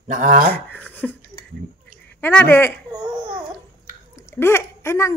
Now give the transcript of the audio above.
Enak kan? Enak, Dek. Dek, enak.